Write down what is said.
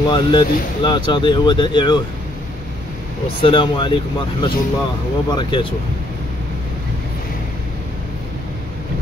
الله الذي لا تضيع ودائعه. والسلام عليكم ورحمة الله وبركاته.